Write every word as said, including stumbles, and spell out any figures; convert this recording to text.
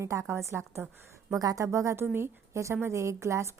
टाकावंच लागतं. मग आता बघा तुम्ही, याच्यामध्ये एक ग्लास.